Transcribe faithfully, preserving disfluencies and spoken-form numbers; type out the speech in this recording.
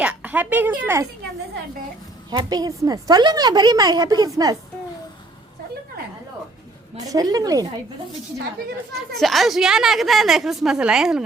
Happy Christmas, happy Christmas சொல்லுங்களேன் பெரியம்மா. Happy Christmas சொல்லுங்களேன். சு- அது சுயானாக்கு தான் இந்த கிறிஸ்மஸ் எல்லாம். ஏன் சொல்லுங்க.